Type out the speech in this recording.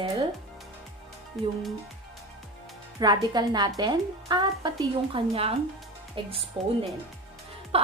Yung radical natin at pati yung kanyang exponent.